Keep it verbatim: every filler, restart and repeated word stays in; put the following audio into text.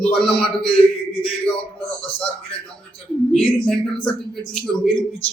నువ్వు అన్న మాటకి విధేయులుగా ఉంటున్నారు. ఒకసారి మీరే గమనించండి. మీరు మెంటల్ సర్టిఫికేట్ తీసుకొని మీరు పిచ్చి.